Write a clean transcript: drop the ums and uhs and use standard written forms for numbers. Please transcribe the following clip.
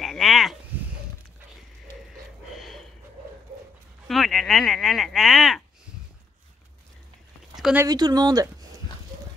Là là. Oh là là là là là là. Est-ce qu'on a vu tout le monde?